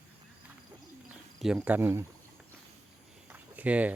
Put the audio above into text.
เตรียมกัน แค่